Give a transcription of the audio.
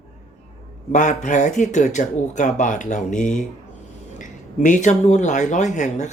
บาดแผลที่เกิดจากอุกกาบาตเหล่านี้ มีจำนวนหลายร้อยแห่งนะ